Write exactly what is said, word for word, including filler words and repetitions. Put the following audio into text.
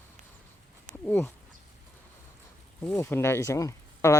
อู้ อู้เพิ่นได้อีสังอะไร